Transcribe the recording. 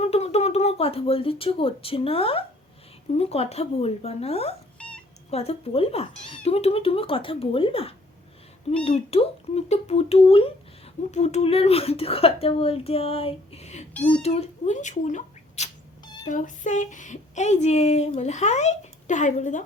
তোমার কথা বলতে ইচ্ছে করছে না? তুমি কথা বলবা না? কথা বলবা? তুমি তুমি তুমি কথা বলবা? তুমি দুটু, তুমি একটা পুতুল, পুতুলের মতো কথা বলতে হয়। পুতুল, তুমি শোনো সে এই যে বলে হাই, একটা হাই বলে দাও।